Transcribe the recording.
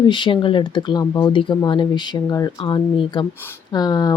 விஷயங்கள் எடுத்துக்கலாம். பௌதிகமான விஷயங்கள், ஆன்மீகம்.